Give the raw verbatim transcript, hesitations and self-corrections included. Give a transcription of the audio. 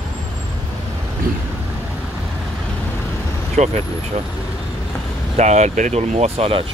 شوف هاد شوف تاع البريد والمواصلات.